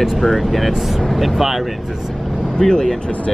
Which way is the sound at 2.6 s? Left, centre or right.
Left.